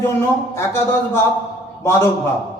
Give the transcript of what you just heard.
জন্য একাদশ ভাব বাধক ভাব।